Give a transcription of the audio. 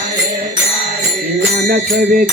नाम्या सवे.